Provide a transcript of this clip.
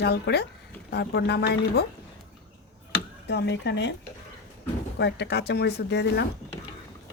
জাল করে তারপর নামায় নিব। তো আমি এখানে কয়েকটা কাঁচামরিচও দিয়ে দিলাম।